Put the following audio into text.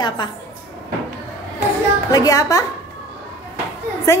Apa? Lagi apa?